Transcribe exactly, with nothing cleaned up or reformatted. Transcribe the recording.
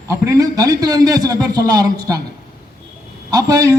அப்படின்னு தலித்துல இருந்தே சில பேர் சொல்ல ஆரம்பிச்சிட்டாங்க. அப்ப.